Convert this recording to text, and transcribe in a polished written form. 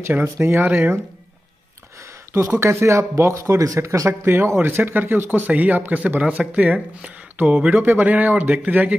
Channels नहीं आ रहे हैं, तो उसको कैसे आप बॉक्स को रीसेट कर सकते हैं और रीसेट करके उसको सही आप कैसे बना सकते हैं। तो वीडियो पे बने रहें और देखते जाएं कि।